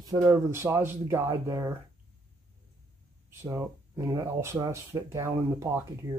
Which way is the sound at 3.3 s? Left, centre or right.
Centre.